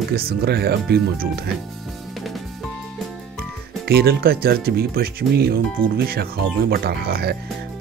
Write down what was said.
के संग्रह अब भी मौजूद हैं। केरल का चर्च भी पश्चिमी एवं पूर्वी शाखाओं में बटा रहा है।